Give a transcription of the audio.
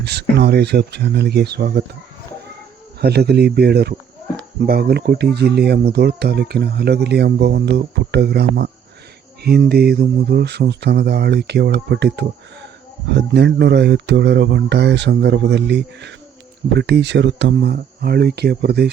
Knowledge hub ಚಾನಲ್ಗೆ ಸ್ವಾಗತ. ಹಲಗಲಿ ಬೇಡರು. ಬಾಗಲಕೋಟೆ ಜಿಲ್ಲೆಯ ಮುಧೋಳ ತಾಲೂಕಿನ ಹಲಗಲಿ ಎಂಬ ಒಂದು ಪುಟ್ಟ ಗ್ರಾಮ. ಹಿಂದೆ ಇದು ಮುಧೋಳ ಸಂಸ್ಥಾನದ ಆಳ್ವಿಕೆಗೆ ಒಳಪಟ್ಟಿತ್ತು. 1857ರ ಬಂಡಾಯ ಸಂದರ್ಭದಲ್ಲಿ ಬ್ರಿಟಿಷರು ತಮ್ಮ ಆಳ್ವಿಕೆಯ ಪ್ರದೇಶ.